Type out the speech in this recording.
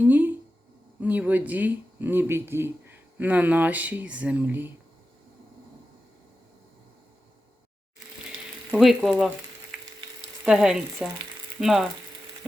Ні воді, ні біді на нашій землі. Виклала стегенця на